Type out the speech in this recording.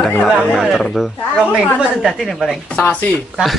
Yang 8 meter tuh. 2 minggu mboten dadi nih paling. Sasi.